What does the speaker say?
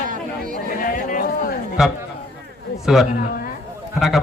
ครับ ส่วนคณะกรรม